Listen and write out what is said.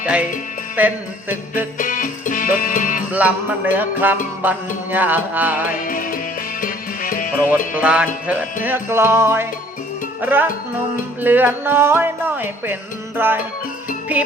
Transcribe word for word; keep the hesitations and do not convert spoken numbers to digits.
ใจเต้นตึกตึก ดุดลำเนื้อคำบรรยาย โปรดปรานเถิดเนื้อกลอย รักหนุ่มเหลือน้อยน้อยเป็นไร พี่